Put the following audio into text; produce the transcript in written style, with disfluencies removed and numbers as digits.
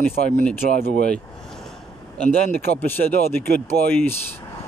25-minute drive away. And then the copper said, oh, they're good boys.